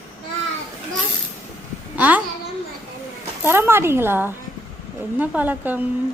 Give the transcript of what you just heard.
ஆ, தரமாட்டீங்களா? என்ன பழக்கம்?